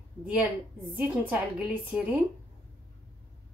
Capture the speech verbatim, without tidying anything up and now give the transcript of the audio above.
ديال الزيت نتاع الجليسيرين.